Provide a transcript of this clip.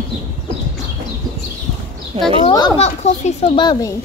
Daddy, what about coffee for Mummy?